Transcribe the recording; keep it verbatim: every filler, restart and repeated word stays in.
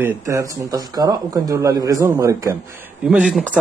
الذهب ثمنطاش carats وكنديروا la livraison المغرب كامل. اليوم جيت نقترح.